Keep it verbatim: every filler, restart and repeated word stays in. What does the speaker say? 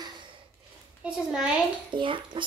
This is mine. Yeah.